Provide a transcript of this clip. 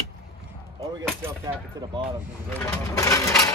Or we can self-tap it to the bottom.